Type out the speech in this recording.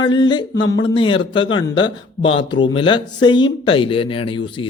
ഹാളിൽ നമ്മൾ നേരത്തെ കണ്ട ബാത്റൂമിലെ സെയിം ടൈല് തന്നെയാണ് യൂസ് ചെയ്തത്.